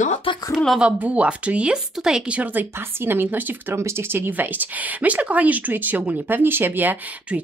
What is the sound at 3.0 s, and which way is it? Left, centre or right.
Speech, right.